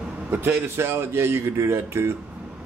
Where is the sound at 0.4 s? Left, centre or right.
Right.